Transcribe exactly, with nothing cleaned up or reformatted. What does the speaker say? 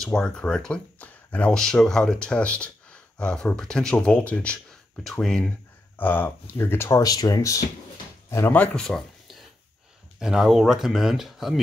Wired correctly, and I will show how to test uh, for potential voltage between uh, your guitar strings and a microphone. And I will recommend a